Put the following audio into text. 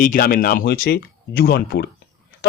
এই গ্রামের নাম হয়েছে জুড়নপুর।